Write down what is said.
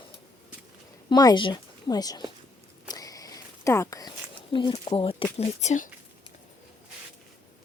Майже, майже. Так, огіркова теплиця.